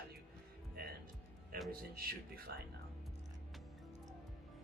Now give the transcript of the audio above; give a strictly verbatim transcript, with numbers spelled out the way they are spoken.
And everything should be fine now.